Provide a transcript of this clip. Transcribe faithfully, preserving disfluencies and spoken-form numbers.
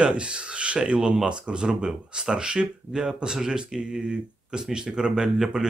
Ще Ілон Маск розробив Starship для пасажирський космічний корабель для польотів.